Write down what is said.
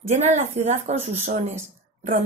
Llenan la ciudad con sus sones.